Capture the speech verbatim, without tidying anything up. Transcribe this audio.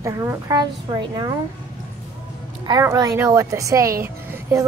The hermit crabs right now, I don't really know what to say. There's